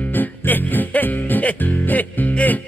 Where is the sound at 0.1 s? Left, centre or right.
Left.